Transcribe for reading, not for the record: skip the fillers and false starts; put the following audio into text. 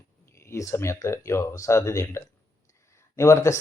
ഈ സമയത്ത് സാധ്യതയുണ്ട്. നിവർത്തി.